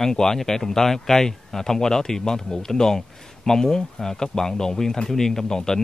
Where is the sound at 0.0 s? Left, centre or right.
Centre.